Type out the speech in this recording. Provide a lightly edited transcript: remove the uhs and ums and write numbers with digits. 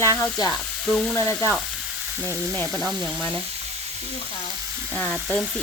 ลาเฮาจะปรุงแล้วนะเจ้า นี่อี่แม่เปิ้นเอาหยังมานะ ซีอิ๊วขาว เติมซี